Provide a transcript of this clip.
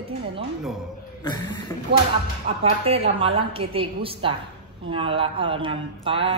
Tiene, ¿no? No. ¿Cuál, aparte de la Malang, que te gusta? Ngantar.